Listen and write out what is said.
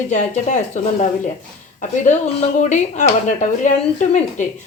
വിചാരിച്ച ടേസ്റ്റൊന്നും ഉണ്ടാവില്ല. അപ്പോൾ ഇത് ഒന്നും കൂടി ആവണ്ട കേട്ടോ, ഒരു 2 മിനിറ്റ്.